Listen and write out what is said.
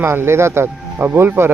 मानले जातात. अबोल परब.